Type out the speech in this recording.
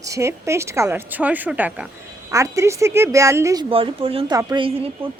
হচ্ছে paste colour, 600 টাকা। 38 থেকে 42 বডি পর্যন্ত আপনারা ইজিলি পড়তে।